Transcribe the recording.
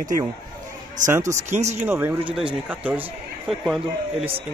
Santos, 15 de novembro de 2014, foi quando eles